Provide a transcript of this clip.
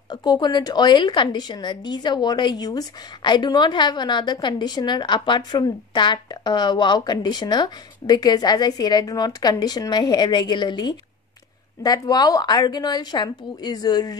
Coconut oil conditioner. These are what I use. I do not have another conditioner apart from that Wow conditioner, because as I said, I do not condition my hair regularly. That Wow Argan Oil shampoo is a